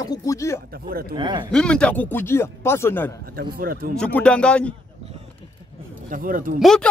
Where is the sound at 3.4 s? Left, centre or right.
Right.